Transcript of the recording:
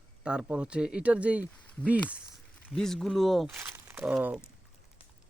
তারপর হচ্ছে এটার যেই বীজগুলো।